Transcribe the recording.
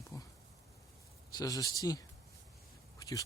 Це жесті. Хотів.